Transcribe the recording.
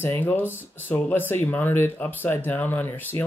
Angles. So let's say you mounted it upside down on your ceiling.